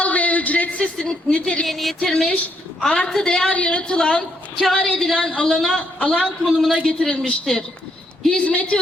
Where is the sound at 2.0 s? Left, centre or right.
Centre.